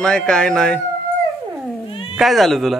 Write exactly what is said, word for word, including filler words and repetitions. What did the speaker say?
नाही काय नाही, काय झालं तुला?